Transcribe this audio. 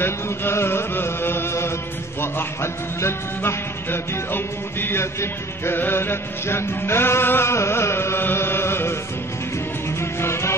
الغابات، وأحل المحل بأودية كانت جنات.